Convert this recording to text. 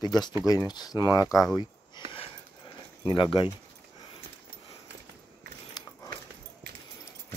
Tigas to guys ng mga kahoy nilagay.